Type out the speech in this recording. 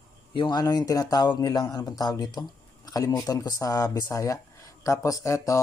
Yung ano yung tinatawag nilang, ano bang tawag dito? Nakalimutan ko sa Bisaya. Tapos eto,